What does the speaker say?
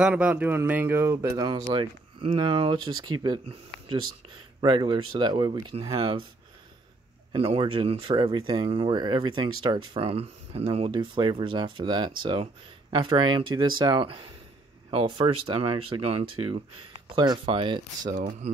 Thought about doing mango, but I was like, no, let's just keep it just regular so that way we can have an origin for everything, where everything starts from, and then we'll do flavors after that. So after I empty this out, well, first I'm actually going to clarify it, so let